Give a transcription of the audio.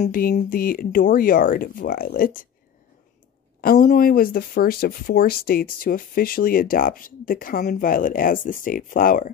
Being the dooryard violet. Illinois was the first of four states to officially adopt the common violet as the state flower.